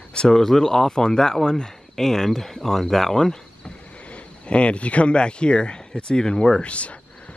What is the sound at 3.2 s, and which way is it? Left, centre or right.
Cricket, left.